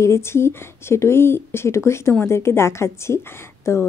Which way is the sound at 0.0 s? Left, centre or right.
Left.